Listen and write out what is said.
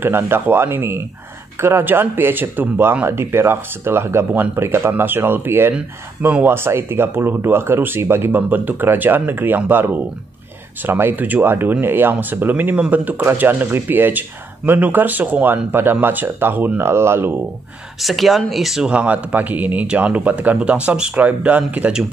Berkenaan dakwaan ini. Kerajaan PH tumbang di Perak setelah gabungan Perikatan Nasional PN menguasai 32 kerusi bagi membentuk kerajaan negeri yang baru. Seramai 7 ADUN yang sebelum ini membentuk kerajaan negeri PH menukar sokongan pada Mac tahun lalu. Sekian isu hangat pagi ini. Jangan lupa tekan butang subscribe dan kita jumpa.